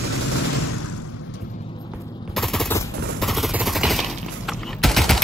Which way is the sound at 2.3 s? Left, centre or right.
Centre.